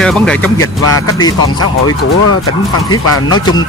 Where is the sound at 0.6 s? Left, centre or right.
Left.